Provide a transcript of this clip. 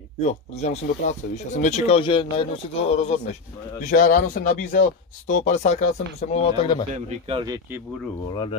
Jo, protože já musím do práce, víš, já jsem nečekal, že najednou si to rozhodneš. Když já ráno jsem nabízel, 150krát jsem přemlouval, tak jdeme. Já jsem říkal, že ti budu volat.